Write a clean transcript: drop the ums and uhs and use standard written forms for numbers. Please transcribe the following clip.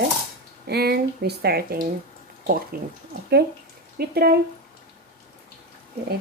And we starting cooking. Okay, we try. Okay.